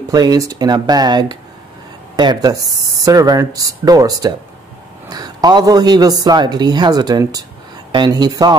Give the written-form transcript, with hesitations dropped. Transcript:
Placed in a bag at the servant's doorstep. Although he was slightly hesitant and he thought.